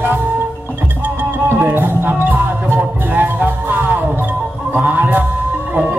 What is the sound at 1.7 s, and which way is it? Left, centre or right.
Music, right.